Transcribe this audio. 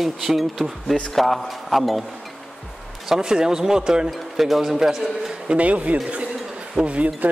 Centímetro desse carro à mão. Só não fizemos o motor, né? Pegamos emprestado. E nem o vidro. O vidro.